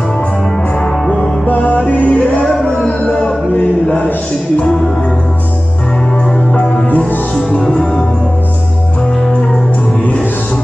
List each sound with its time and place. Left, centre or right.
1.1 s music: left
3.5 s a sound: left
6.6 s music: centre